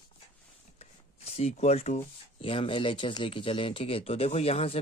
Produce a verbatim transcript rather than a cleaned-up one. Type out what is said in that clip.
Is equal to, ये हम L H S लेके चले हैं, ठीक है। तो देखो यहाँ से।